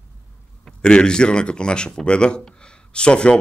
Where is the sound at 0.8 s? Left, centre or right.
Centre.